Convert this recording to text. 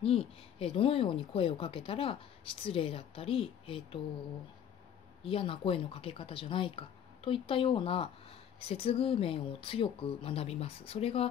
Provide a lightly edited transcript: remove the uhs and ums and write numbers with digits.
にどのように声をかけたら失礼だったり、嫌な声のかけ方じゃないかといったような接遇面を強く学びます。それが。